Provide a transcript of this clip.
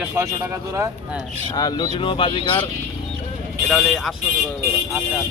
600 টাকা জোড়া। হ্যাঁ। আর লুটিনো বাজিকার এটা হলে 800 টাকা জোড়া। আচ্ছা।